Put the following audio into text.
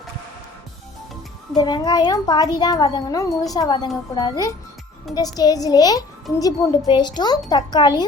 இந்த வெங்காயம் பாதி தான் வதங்கணும், முழுசாக வதங்கக்கூடாது. இந்த ஸ்டேஜ்லேயே இஞ்சி பூண்டு பேஸ்ட்டும் தக்காளியும்.